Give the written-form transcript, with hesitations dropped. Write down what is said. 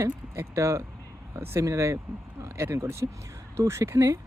একটা সেমিনারে অ্যাটেন্ড করেছি। তো সেখানে